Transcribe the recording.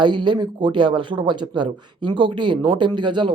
ఆ ఇల్లే మీకు 1,50,00,000 రూపాయలు చెప్తున్నారు. ఇంకొకటి 108 గజాలు.